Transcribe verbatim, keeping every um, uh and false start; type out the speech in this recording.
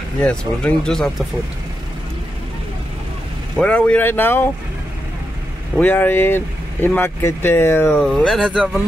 Yes, we'll drink juice after food. Where are we right now? We are in Ima Keithel. Let us have a look.